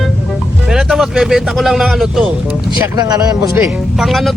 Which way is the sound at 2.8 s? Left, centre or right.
Centre.